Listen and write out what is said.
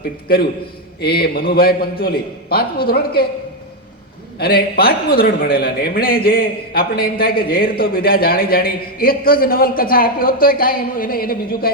કર્યું એ મનુભાઈ પંચોલી, પાંચમું ધોરણ કે અને પાંચમું ધોરણ ભણેલા ને એમણે જે આપણે એમ થાય કે ઝેર તો બધા જાણી જાણી એક જ નવલકથા આપી હોત તો કાંઈ એનું એને બીજું કાંઈ.